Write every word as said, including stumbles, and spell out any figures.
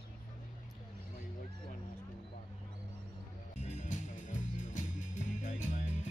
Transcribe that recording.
Mai wai tuana.